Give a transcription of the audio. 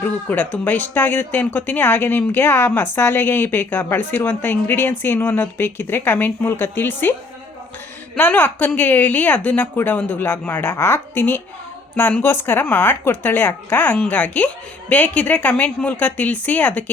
ಎಲ್ರಿಗೂ ಕೂಡ ತುಂಬ ಇಷ್ಟ ಆಗಿರುತ್ತೆ ಅನ್ಕೋತೀನಿ. ಹಾಗೆ ನಿಮಗೆ ಆ ಮಸಾಲೆಗೆ ಬಳಸಿರುವಂಥ ಇಂಗ್ರೀಡಿಯೆಂಟ್ಸ್ ಏನು ಅನ್ನೋದು ಬೇಕಿದ್ದರೆ ಕಮೆಂಟ್ ಮೂಲಕ ತಿಳಿಸಿ. ನಾನು ಅಕ್ಕನಿಗೆ ಹೇಳಿ ಅದನ್ನು ಕೂಡ ಒಂದು ವ್ಲಾಗ್ ಮಾಡ ಹಾಕ್ತೀನಿ. ನನಗೋಸ್ಕರ ಮಾಡಿಕೊಡ್ತಾಳೆ ಅಕ್ಕ. ಹಂಗಾಗಿ ಬೇಕಿದ್ದರೆ ಕಮೆಂಟ್ ಮೂಲಕ ತಿಳಿಸಿ. ಅದಕ್ಕೆ.